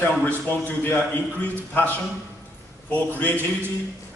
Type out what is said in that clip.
Can respond to their increased passion for creativity.